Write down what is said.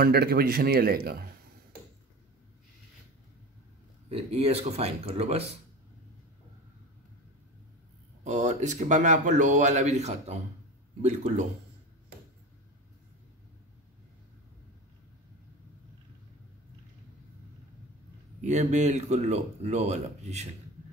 100 की पोजीशन ही लेगा। फिर ये इसको फाइन कर लो बस। और इसके बाद मैं आपको लो वाला भी दिखाता हूँ, बिल्कुल लो। ये बिल्कुल लो वाला पोजीशन।